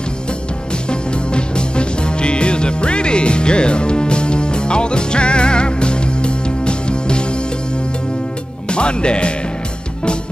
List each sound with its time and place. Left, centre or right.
0.8 s music: left
8.6 s speech: left